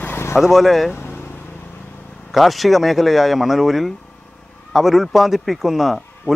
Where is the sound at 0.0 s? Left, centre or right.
Left.